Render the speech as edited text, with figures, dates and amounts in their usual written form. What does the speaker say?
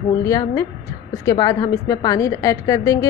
भून लिया हमने। उसके बाद हम इसमें पानी ऐड कर देंगे।